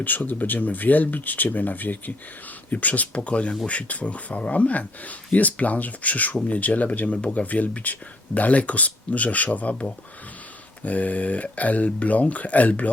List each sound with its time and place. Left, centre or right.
0.0 s speech: left